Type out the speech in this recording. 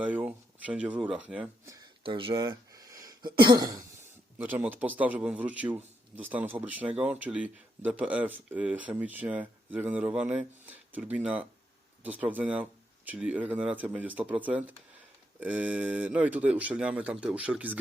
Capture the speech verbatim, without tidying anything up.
Oleju wszędzie w rurach, nie? Także zacząłem od podstaw, żebym wrócił do stanu fabrycznego, czyli D P F y, chemicznie zregenerowany, turbina do sprawdzenia, czyli regeneracja będzie sto procent. Y, No i tutaj uszczelniamy tamte uszczelki z